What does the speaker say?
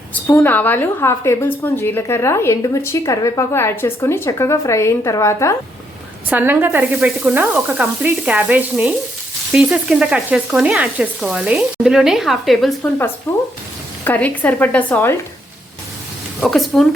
Spoon ఆవాలు, half table spoon జీలకర్ర, ఎండుమిర్చి, కరివేపాకు యాడ్ చేసుకుని చక్కగా ఫ్రై అయిన తర్వాత సన్నంగా తరిగి పెట్టుకున్న ఒక కంప్లీట్ క్యాబేజ్ని పీసెస్ కింద కట్ చేసుకొని యాడ్ చేసుకోవాలి. ఇందులోనే half table spoon పసుపు, కర్రీకి సరిపడ్డ సాల్ట్, ఒక స్పూన్.